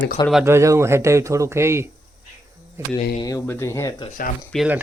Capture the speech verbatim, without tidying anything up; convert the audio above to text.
ખડવા ધોઈ જવું હેઠે થોડુંક હે, એટલે એવું બધું હે. તો પેલા.